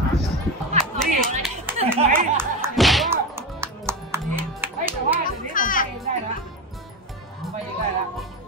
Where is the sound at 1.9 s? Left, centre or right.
Right.